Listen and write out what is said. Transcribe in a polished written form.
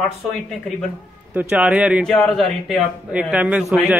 800 ईंटें करीबन। तो 4000 ईंट, 4000 ईंटें आप एक टाइम में सूख।